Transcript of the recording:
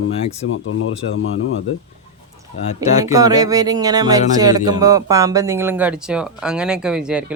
Maximum 90% അത് പിന്നെ കുറേ പേര് ഇങ്ങനെ മരിച്ചു കിടക്കുമ്പോൾ പാമ്പ് എന്തെങ്കിലും കടിച്ചോ അങ്ങനെയൊക്കെ വിചാരിക്കും.